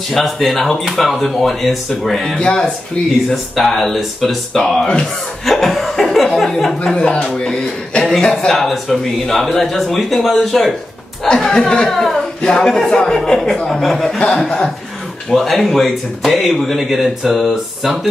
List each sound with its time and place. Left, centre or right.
0.1 s speech: centre
2.4 s speech: centre
3.3 s speech: centre
5.4 s speech: centre
11.2 s speech: centre
14.1 s speech: centre
15.2 s speech: centre